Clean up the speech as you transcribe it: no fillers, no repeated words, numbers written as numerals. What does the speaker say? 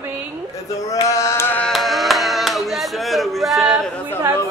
It's a wrap. We shared it. We shared it. We've had